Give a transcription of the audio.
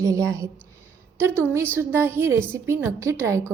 आहेत. तर तुम्हीसुद्धा ही रेसिपी नक्की ट्राय करा.